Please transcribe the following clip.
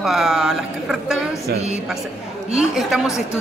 A las cartas y estamos estudiando.